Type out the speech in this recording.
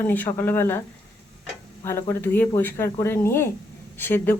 সকালবেলা ভালো করে ধুয়ে পরিষ্কার করে নিয়ে সেদ্ধ।